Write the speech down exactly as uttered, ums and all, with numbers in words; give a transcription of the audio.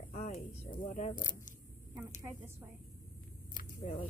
Eyes or whatever. I'm gonna try it this way. Really?